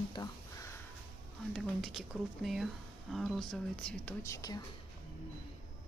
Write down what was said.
Да. Довольно-таки крупные розовые цветочки.